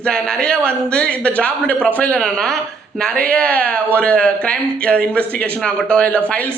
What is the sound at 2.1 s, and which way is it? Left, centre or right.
Speech, centre.